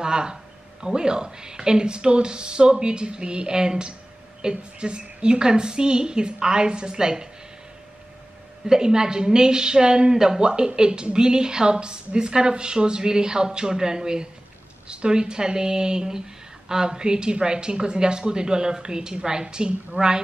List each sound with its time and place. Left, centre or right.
0.0 s speech: centre
8.6 s speech: centre